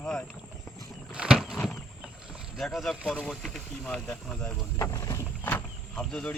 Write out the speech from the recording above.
হয়। দেখা যাক পরবর্তীতে কি মাছ দেখানো যায় বন্ধুদের। হাফজা।